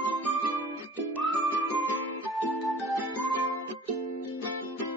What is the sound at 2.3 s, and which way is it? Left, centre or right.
Music, centre.